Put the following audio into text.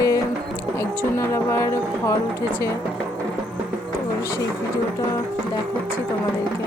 একজনের আবার খড় উঠেছে, তো সেই ভিডিওটা দেখাচ্ছি তোমাদেরকে।